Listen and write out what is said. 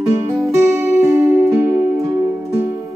(no speech)